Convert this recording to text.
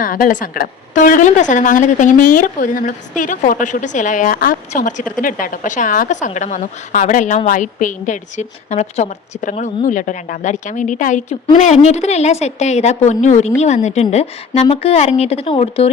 ആകെയുള്ള സങ്കടം. തൊഴുകലും പ്രസാദം വാങ്ങലൊക്കെ കഴിഞ്ഞ് നേരെ പോയത് നമ്മൾ സ്ഥിരം ഫോട്ടോഷൂട്ട് സെയിലായ ആ ചുമർ ചിത്രത്തിന്റെ അടുത്താട്ടോ. പക്ഷെ ആകെ സങ്കടം വന്നു. അവിടെ എല്ലാം വൈറ്റ് പെയിന്റ് അടിച്ച് നമ്മളെ ചുമർ ചിത്രങ്ങളൊന്നുമില്ല കേട്ടോ. രണ്ടാമത് അടിക്കാൻ വേണ്ടിയിട്ടായിരിക്കും. അങ്ങനെ അരങ്ങേറ്റത്തിനെല്ലാം സെറ്റ് ചെയ്താ പൊന്നു ഒരുങ്ങി വന്നിട്ടുണ്ട്. നമുക്ക് അരങ്ങേറ്റത്തിന് ഓഡിറ്റോറിയം.